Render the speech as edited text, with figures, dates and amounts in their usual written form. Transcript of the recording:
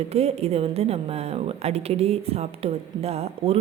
இதை வந்து நம்ம அடிக்கடி சாப்பிட்டு வந்தால் ஒரு.